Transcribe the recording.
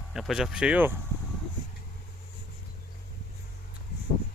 Yapacak bir şey yok.